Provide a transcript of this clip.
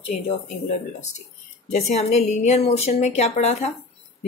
Change of angular velocity. जैसे हमने linear motion में क्या पढ़ा था?